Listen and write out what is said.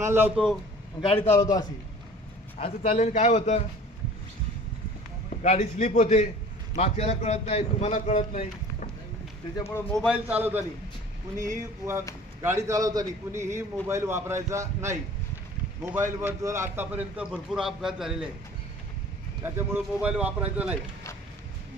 लावतो आणि गाडी चालवतो अशी. असं चालल्याने काय होतं? गाडी स्लिप होते, मागच्याला कळत नाही, तुम्हाला कळत नाही. त्याच्यामुळं मोबाईल चालवताना कुणीही गाडी चालवताना कुणीही मोबाईल वापरायचा नाही. मोबाईलवर जर आत्तापर्यंत भरपूर अपघात झालेले आहेत, त्याच्यामुळं मोबाईल वापरायचा नाही.